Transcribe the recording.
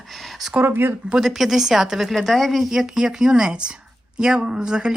Скоро буде 50, виглядає він як юнець. Я взагалі.